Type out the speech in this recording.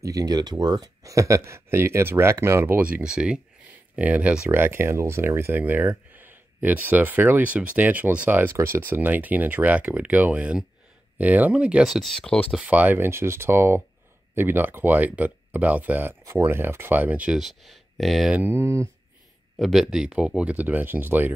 You can get it to work. It's rack mountable, as you can see, and has the rack handles and everything there. It's fairly substantial in size. Of course, it's a 19-inch rack it would go in. And I'm going to guess it's close to 5 inches tall. Maybe not quite, but about that, 4.5 to 5 inches. And a bit deep. We'll get the dimensions later.